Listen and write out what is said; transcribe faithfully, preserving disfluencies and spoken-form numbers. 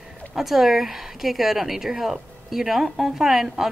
I'll tell her, Keiko, I don't need your help. You don't? Well, fine. I'll